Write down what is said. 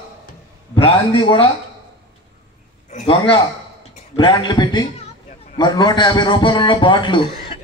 Brandy కూడా దొంగ బ్రాండ్లు పెట్టి మరి 150 రూపాయలు ఉన్న బాటిల్.